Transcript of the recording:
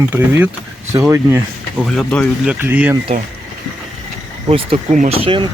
Привіт! Сьогодні оглядаю для клієнта ось таку машинку.